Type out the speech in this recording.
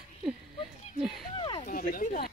What did you do that?